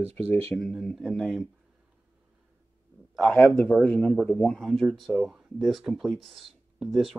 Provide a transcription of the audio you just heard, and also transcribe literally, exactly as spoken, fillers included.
His position and, and name. I have the version number to one hundred, so this completes this.